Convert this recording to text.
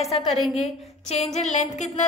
ऐसा करेंगे, change in length कितना।